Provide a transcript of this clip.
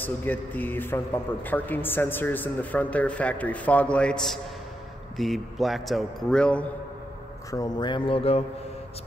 Also get the front bumper parking sensors in the front there, factory fog lights, the blacked out grille, chrome Ram logo.